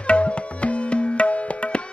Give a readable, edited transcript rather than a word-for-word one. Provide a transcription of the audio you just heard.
(no speech)